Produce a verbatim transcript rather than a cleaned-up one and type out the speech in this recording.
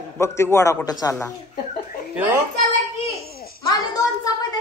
बघ ते गोडा कुठं चालला. चला की माझ्या दोन चपात्या.